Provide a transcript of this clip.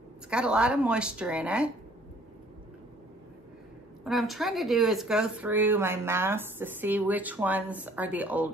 It's got a lot of moisture in it. What I'm trying to do is go through my masks to see which ones are the oldest.